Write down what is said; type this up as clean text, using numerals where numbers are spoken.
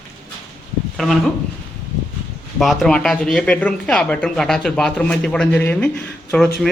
ఇక్కడ మనకు bathroom attached, ఏ బెడ్రూమ్కి ఆ బెడ్రూమ్కి అటాచ్డ్ బాత్రూమ్ అయితే ఇవ్వడం జరిగింది. చూడొచ్చు మీరు.